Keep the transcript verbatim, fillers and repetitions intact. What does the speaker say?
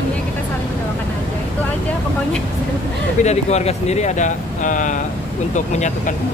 Intinya kita saling mendoakan aja, itu aja pokoknya. Tapi dari keluarga sendiri ada uh, untuk menyatukan.